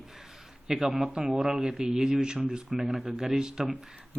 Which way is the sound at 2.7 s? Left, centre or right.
Centre.